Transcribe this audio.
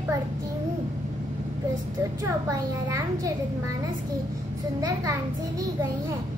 पढ़ती हूँ। प्रस्तुत चौपाइयाँ रामचरितमानस की सुंदरकांड से ली गई हैं।